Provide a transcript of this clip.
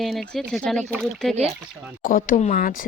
এনেছে ছেঁচানো পুকুর থেকে। কত মাছ।